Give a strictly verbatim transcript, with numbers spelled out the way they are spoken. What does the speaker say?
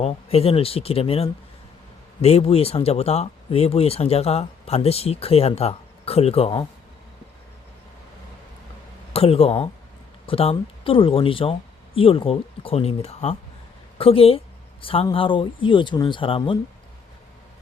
회전을 시키려면은 내부의 상자보다 외부의 상자가 반드시 커야 한다. 클거. 클거. 그 다음 뚫을 곤이죠. 이을 곤입니다. 크게 상하로 이어주는 사람은.